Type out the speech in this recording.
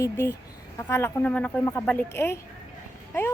Akala ko naman ako'y makabalik eh. Ayun.